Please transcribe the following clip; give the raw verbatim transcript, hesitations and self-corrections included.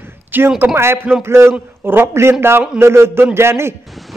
ជាងកំអែភ្នំភ្លើងរាប់លានដងនៅលើទុនយ៉ានេះ។